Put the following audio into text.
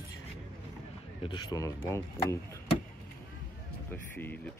Это что у нас? Банк-пункт. Это Филипс.